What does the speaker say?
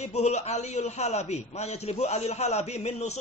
Aliyul Halabi, ma yajlibu Aliyul Halabi min.